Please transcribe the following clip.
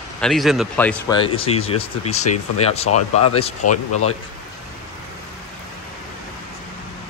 And he's in the place where it's easiest to be seen from the outside, but at this point, we're like,